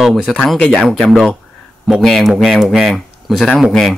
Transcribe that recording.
Mình sẽ thắng cái giải 100 đô. 1.000, 1.000, 1.000, mình sẽ thắng 1.000.